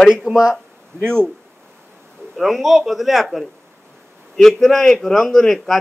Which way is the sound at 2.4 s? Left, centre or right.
Centre.